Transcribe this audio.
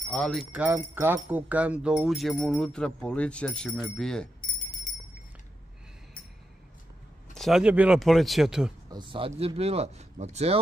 Ali kako kam da uđem unutra, policija će me bije. Sad je bila policija tu. A sad je bila. Ma ceo.